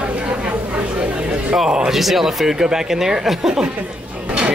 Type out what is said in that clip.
Oh, did you see all the food go back in there?